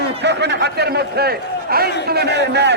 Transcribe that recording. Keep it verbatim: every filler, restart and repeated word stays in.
যখন হাতের মধ্যে আইন তুলে নেয়।